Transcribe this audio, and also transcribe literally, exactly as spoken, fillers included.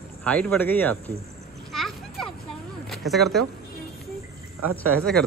Height बढ़ गई है आपकी। ऐसे करता हूँ। कैसे करते हो? अच्छा ऐसे करते।